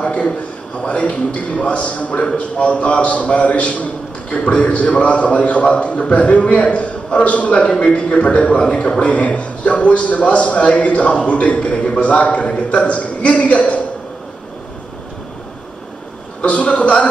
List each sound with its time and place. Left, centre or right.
0.0 s a man's voice: left
4.3 s a man's voice: left
16.3 s a man's voice: left